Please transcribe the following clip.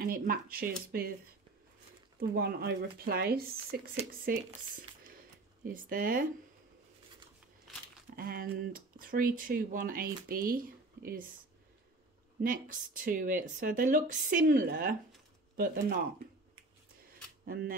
And it matches with the one I replaced. 666 is there, and 321AB is next to it. So they look similar, but they're not. And